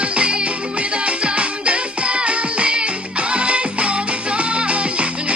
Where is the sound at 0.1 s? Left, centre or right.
Right.